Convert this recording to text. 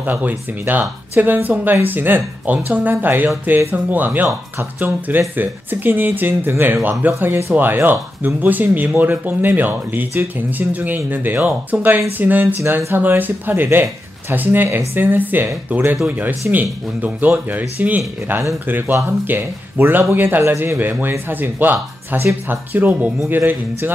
가고 있습니다. 최근 송가인 씨는 엄청난 다이어트에 성공하며 각종 드레스, 스키니진 등을 완벽하게 소화하여 눈부신 미모를 뽐내며 리즈 갱신 중에 있는데요. 송가인 씨는 지난 3월 18일에 자신의 SNS에 노래도 열심히, 운동도 열심히 라는 글과 함께 몰라보게 달라진 외모의 사진과 44kg 몸무게를 인증.